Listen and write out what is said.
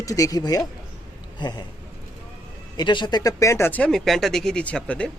একটু দেখি ভাইয়া। হ্যাঁ হ্যাঁ, এটার সাথে একটা প্যান্ট আছে, আমি প্যান্টটা দেখিয়ে দিচ্ছি আপনাদের।